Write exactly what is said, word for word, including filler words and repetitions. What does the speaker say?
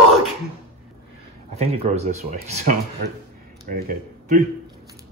I think it grows this way, so, right, right, okay. Three.